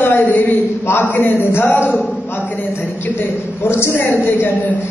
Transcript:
ദേവി വാക്കിനെ ദധാതു, വാക്കിനെ ധരിക്കട്ടെ, കുറച്ചു നേരത്തേക്ക് അങ്ങ്.